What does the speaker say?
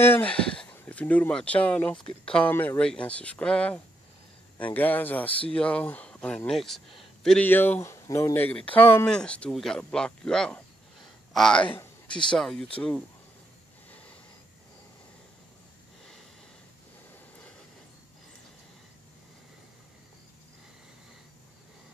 If you're new to my channel, don't forget to comment, rate, and subscribe. And guys, I'll see y'all on the next video. No negative comments. Do we gotta block you out? Alright. Peace out, YouTube.